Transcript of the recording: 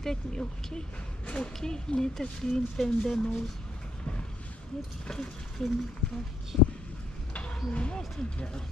Pet me, okay? Okay, neta clean the nose. Yes.